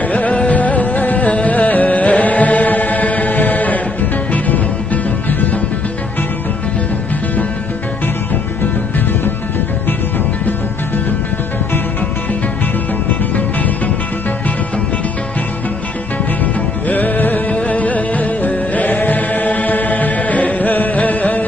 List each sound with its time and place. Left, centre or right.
0.1 s music: left
16.8 s music: left